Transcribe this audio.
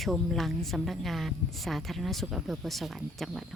ชมหลังสำนักงานสาธารณสุขอำเภอโพธิ์สวรรค์จังหวัด